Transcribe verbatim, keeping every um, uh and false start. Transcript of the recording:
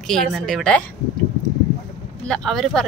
ചെയ്യുന്നുണ്ട് ഇവിടെ. ഇല്ല, അവർ.